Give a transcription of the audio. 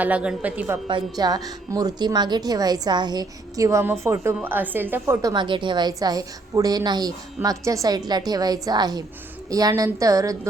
गणपती बाप्पांच्या मूर्तीमागे ठेवायचा आहे किंवा मग फोटो असेल तर फोटो मागे ठेवायचा आहे, पुढे नाही, मागच्या साईडला ठेवायचं आहे. यानंतर.